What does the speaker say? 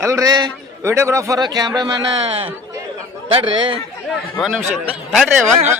ಅಲ್ರಿ, videographer, cameraman, ತಡ್ರಿ ಒಂದ್ ನಿಮಿಷ, ತಡ್ರಿ ಒಂದ್.